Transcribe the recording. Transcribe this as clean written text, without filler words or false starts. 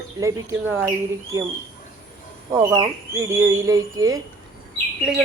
ലഭിക്കുന്നതായിരിക്കും. പോകാം വീഡിയോയിലേക്ക്. കിളികൾ.